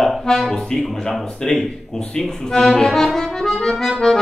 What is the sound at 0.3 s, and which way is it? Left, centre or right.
Accordion, centre.